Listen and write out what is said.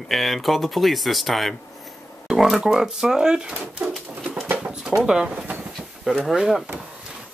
And called the police this time. You want to go outside? It's cold out. Better hurry up.